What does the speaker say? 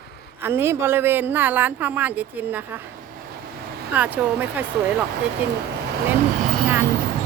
อันนี้บริเวณหน้าร้านผ้าม่านยายจินนะคะ ผ้าโชว์ไม่ค่อยสวยหรอกยายจินเน้นงาน